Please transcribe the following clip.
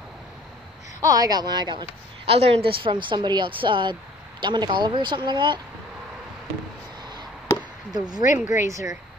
Oh, I got one. I learned this from somebody else, Dominic Oliver or something like that. The rim grazer.